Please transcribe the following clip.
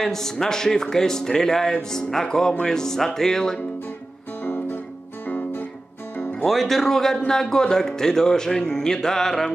С нашивкой стреляет в знакомый затылок. Мой друг одногодок, ты должен недаром.